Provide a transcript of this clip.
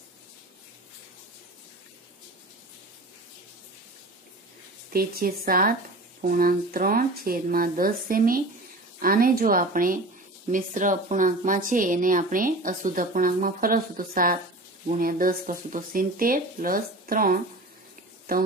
તે છે 7.3 છેદમાં 10 સેમી. આને જો આપણે મિશ્ર અપૂર્ણાંકમાં છે એને આપણે અશુદ્ધ અપૂર્ણાંકમાં ફેરવશું તો 7 ગુણ્યા 10 કરશું તો 70 પ્લસ 3. તો